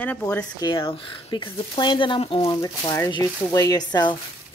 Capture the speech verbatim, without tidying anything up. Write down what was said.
And I bought a scale because the plan that I'm on requires you to weigh yourself.